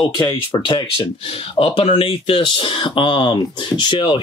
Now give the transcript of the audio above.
Cage protection. Up underneath this shell.